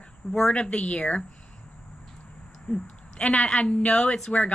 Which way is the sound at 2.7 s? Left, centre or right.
Centre.